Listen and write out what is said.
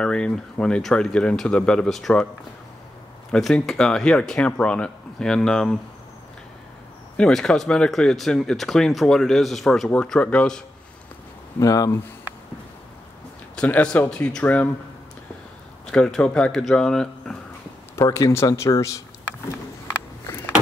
Irene when they tried to get into the bed of his truck. I think he had a camper on it, and anyways, cosmetically it's clean for what it is as far as a work truck goes. It's an SLT trim. It's got a tow package on it, parking sensors.